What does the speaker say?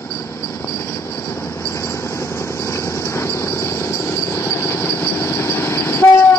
(no speech)